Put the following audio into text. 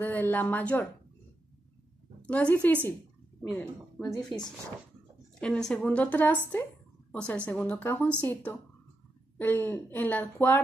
De la mayor. No es difícil, mírenlo, no es difícil. En el segundo traste, o sea, el segundo cajoncito, en la cuarta.